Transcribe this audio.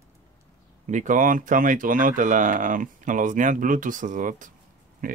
בעיקרון כמה יתרונות על האוזניית בלוטוס הזאת.